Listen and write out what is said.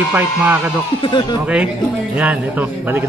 Fight mga kadok. Okay? Ayan, ito. Balik.